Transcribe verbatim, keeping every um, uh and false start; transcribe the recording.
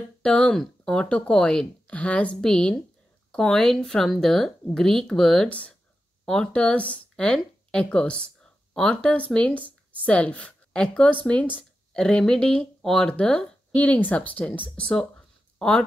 Term autocoid has been coined from the Greek words autos and ekos. Autos means self, ekos means remedy or the healing substance. So